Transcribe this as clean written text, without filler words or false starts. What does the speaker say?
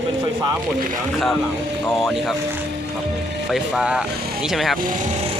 เป็นไฟฟ้าหมดอยู่แล้ว ครับ หน้าหลัง อ๋อ นี่ครับ ครับผม ไฟฟ้า นี่ใช่ไหมครับ